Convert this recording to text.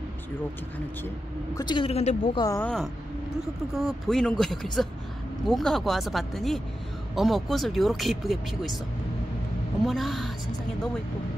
이렇게 가는 길. 그쪽에 들어갔는데 뭐가 뿔긋뿔긋 보이는 거예요. 그래서 뭔가 하고 와서 봤더니 어머, 꽃을 요렇게 이쁘게 피고 있어. 어머나 세상에 너무 이뻐.